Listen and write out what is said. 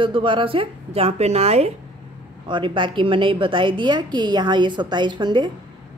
दोबारा से जहाँ पे ना आए। और बाकी मैंने बताई दिया कि यहाँ ये 27 फंदे।